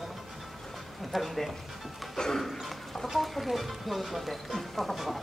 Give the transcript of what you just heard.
うん、しゃがんで。そこだけ上手座って。うん、そうそうそう。